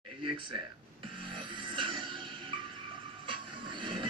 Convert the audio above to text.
AXN.